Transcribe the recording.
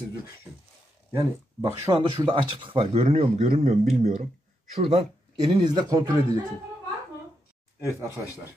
Zülküfçüğüm. Yani bak şu anda şurada açıklık var. Görünüyor mu görünmüyor mu bilmiyorum. Şuradan elinizle kontrol edeceksiniz. Evet arkadaşlar.